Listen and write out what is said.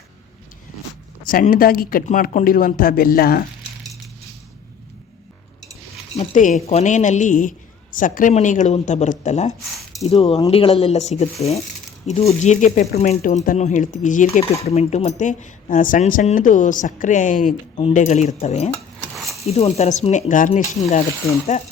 ಸಣ್ಣದಾಗಿ ಕಟ್ ಮಾಡ್ಕೊಂಡಿರುವಂಥ ಬೆಲ್ಲ ಮತ್ತು ಕೊನೆಯಲ್ಲಿ ಸಕ್ಕರೆ ಮಣಿಗಳು ಅಂತ ಬರುತ್ತಲ್ಲ, ಇದು ಅಂಗಡಿಗಳಲ್ಲೆಲ್ಲ ಸಿಗುತ್ತೆ. ಇದು ಜೀರಿಗೆ ಪೆಪ್ರಮೆಂಟು ಅಂತಲೂ ಹೇಳ್ತೀವಿ. ಜೀರಿಗೆ ಪೆಪ್ರಮೆಂಟು ಮತ್ತು ಸಣ್ಣ ಸಣ್ಣದು ಸಕ್ಕರೆ ಉಂಡೆಗಳಿರ್ತವೆ. ಇದು ಒಂಥರ ಸುಮ್ಮನೆ ಗಾರ್ನಿಷಿಂಗ್ ಆಗುತ್ತೆ ಅಂತ.